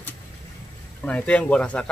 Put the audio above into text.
Nah, itu yang gue rasakan.